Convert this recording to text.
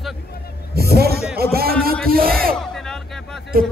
फर्ज अदा ना किया तो।